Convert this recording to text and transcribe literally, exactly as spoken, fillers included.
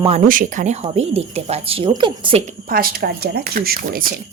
মানুষ এখানে হবে দেখতে পাচ্ছি। ওকে, ফার্স্ট কার্ড যারা চুজ করেছেন।